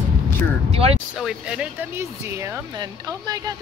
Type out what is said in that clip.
Sure. Do you want to? So we've entered the museum and oh my god,